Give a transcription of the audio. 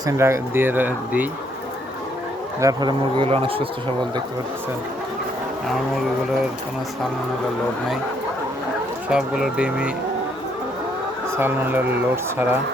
দিয়ে দিই, যার ফলে মুরগিগুলো অনেক সুস্থ সবল দেখতে পাচ্ছেন। আমার মুরগিগুলোর কোনো সালমোনেলার লোড নেই, সবগুলো ডিমই সালমোনেলার লোড ছাড়া।